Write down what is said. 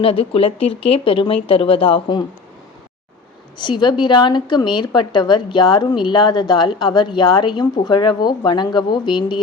உனது குலத்திற்கே பெருமை தருவதாகும். சிவபிரானுக்கு மேற்பட்டவர் யாரும் இல்லாததால் அவர் யாரையும் புகழவோ வணங்கவோ வேண்டியதில்லை.